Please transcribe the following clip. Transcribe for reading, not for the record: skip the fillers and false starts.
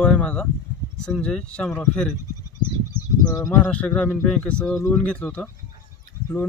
आहे माझा संजय शामराव फेरे. महाराष्ट्र ग्रामीण बँकेचं लोन घेतलं होतं. लोन.